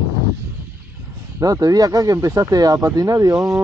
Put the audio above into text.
No, te vi acá que empezaste a patinar y digo,